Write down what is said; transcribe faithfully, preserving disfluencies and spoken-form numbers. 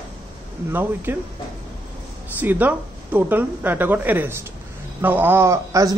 Now we can see the total data got erased. Now uh, as we